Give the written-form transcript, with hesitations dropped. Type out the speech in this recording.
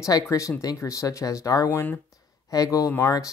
Anti-Christian thinkers such as Darwin, Hegel, Marx,